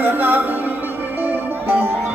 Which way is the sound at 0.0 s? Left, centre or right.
Right.